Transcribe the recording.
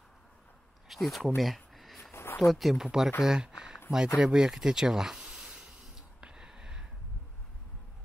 Știți cum e. Tot timpul parcă mai trebuie câte ceva.